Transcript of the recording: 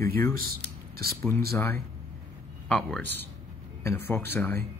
You use the spoon's eye upwards and the fork's eye